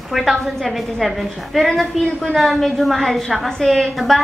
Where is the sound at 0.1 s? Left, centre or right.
Centre.